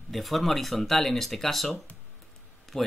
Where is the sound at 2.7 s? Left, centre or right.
Centre.